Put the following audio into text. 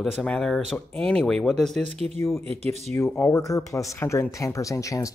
Doesn't matter. So anyway, what does this give you? It gives you all worker plus 110% chance